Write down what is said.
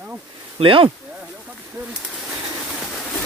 Leão? É, leão cabeceiro.